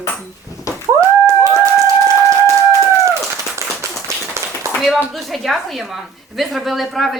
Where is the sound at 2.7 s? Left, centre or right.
Right.